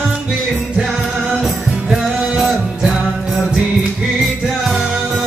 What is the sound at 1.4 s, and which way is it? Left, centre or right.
Music, centre.